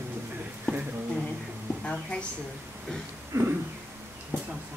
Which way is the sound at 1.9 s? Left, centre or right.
Centre.